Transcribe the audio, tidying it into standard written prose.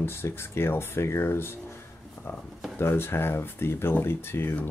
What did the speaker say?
1/6 scale figures. Does have the ability to